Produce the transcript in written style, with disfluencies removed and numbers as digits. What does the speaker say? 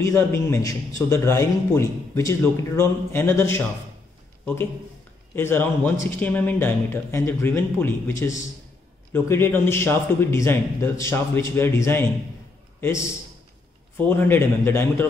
Are being mentioned. So the driving pulley, which is located on another shaft, okay, is around 160 mm in diameter, and the driven pulley, which is located on the shaft to be designed, the shaft which we are designing, is 400 mm. The diameter.